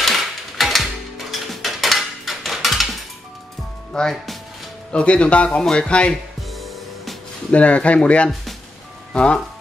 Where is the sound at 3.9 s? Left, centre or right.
Centre.